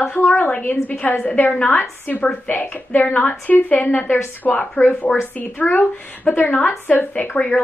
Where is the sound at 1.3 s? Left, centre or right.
Left.